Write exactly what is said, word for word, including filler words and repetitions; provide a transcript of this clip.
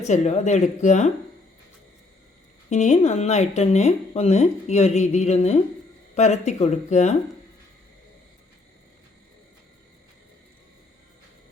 വെച്ചല്ലോ, അതെടുക്കുക. ഇനി നന്നായിട്ട് തന്നെ ഒന്ന് ഈ ഒരു രീതിയിലൊന്ന് പരത്തി കൊടുക്കുക.